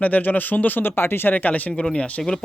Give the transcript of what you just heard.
আপনাদের জন্য সুন্দর সুন্দর পার্টি শাড়ির কালেকশনগুলো নিয়ে আসে। এগুলো।